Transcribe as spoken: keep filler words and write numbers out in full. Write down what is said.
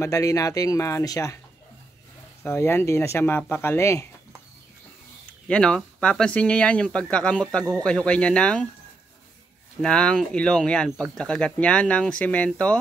Madali nating maano siya. So yan, di na siya mapakali. Yan o, papansin nyo yan, yung pagkakamot, paghuhukay-hukay niya ng ng ilong. Yan, pagkakagat niya ng semento.